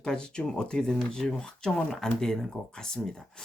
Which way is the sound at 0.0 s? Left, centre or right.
Left.